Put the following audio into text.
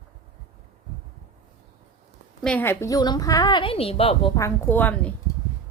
แม่ให้ไปอยู่นำพาได้นี่ บอกบ่ฟังความนี่